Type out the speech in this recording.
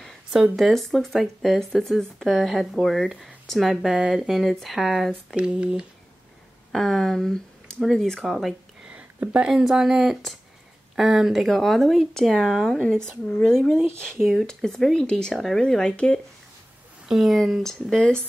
So this looks like this. This is the headboard to my bed, and it has the, what are these called? Like the buttons on it. They go all the way down, and it's really, really cute. It's very detailed. I really like it. And this